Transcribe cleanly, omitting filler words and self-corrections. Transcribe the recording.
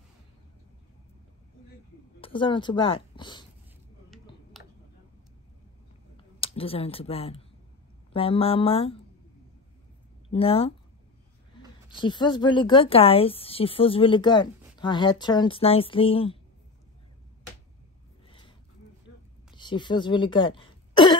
Those aren't too bad. Those aren't too bad. Right, Mama? No? She feels really good, guys. She feels really good. Her head turns nicely. She feels really good.